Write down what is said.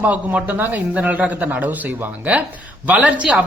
மட்டும்தாங்க இந்த நெல் ரகத்தை நடவு செய்வாங்க. வளர்ச்சி.